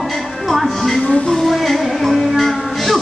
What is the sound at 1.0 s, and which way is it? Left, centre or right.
Music, left.